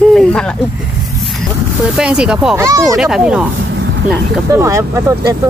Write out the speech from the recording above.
มาละ อึ๊บ เปิดไปจั่งซี้ก็พ้อกะปูเด้อค่ะพี่น้อง น่ะ กะปู ตัวน้อย มาตัว